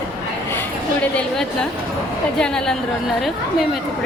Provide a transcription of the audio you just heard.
ఇప్పుడే తెలియదు, జనాలు అందరూ ఉన్నారు. మేమైతే ఇప్పుడు.